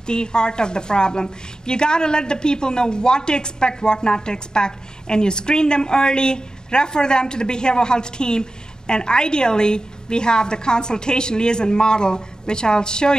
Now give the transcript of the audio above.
The heart of the problem. You got to let the people know what to expect, what not to expect, and you screen them early, refer them to the behavioral health team, and ideally, we have the consultation liaison model, which I'll show.